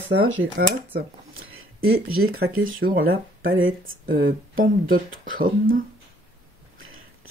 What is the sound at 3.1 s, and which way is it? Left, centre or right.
Speech, right.